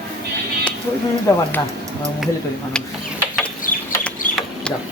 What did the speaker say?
ওই ব্যাপার না, আমার মহিলা করি মানুষ। যাও।